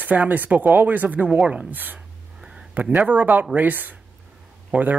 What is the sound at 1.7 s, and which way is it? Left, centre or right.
Speech, right.